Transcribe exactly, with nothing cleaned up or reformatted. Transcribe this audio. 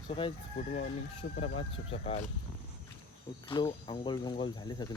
So guys, good morning, सुप्रभात, शुभ सकाळ. उठलो, आंघोळ बिंगोल झाली सगळी.